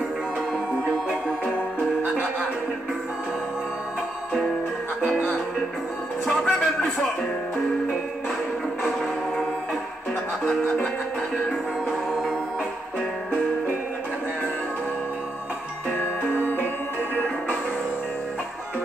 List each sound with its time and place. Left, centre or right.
6.2 s music: centre
16.2 s music: left